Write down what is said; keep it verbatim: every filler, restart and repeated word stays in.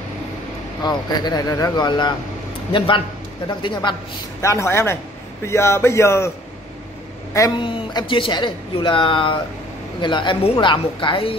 Ok, cái này là nó gọi là nhân văn, nó có tính nhân văn. Để anh hỏi em này, bây giờ bây giờ em em chia sẻ đi, dù là nghĩa là em muốn làm một cái.